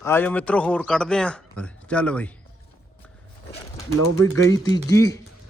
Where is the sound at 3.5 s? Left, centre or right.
Centre.